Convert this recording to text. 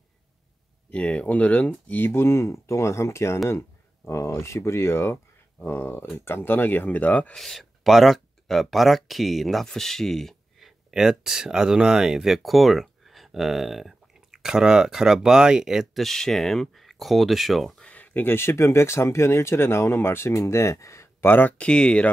예, 오늘은 2분 동안 함께하는 히브리어 간단하게 합니다. ברכי נפשי את אדוני וכל קרבי את שם קודשו. 그러니까 시편 103편 1절에 나오는 말씀인데 ברכי란.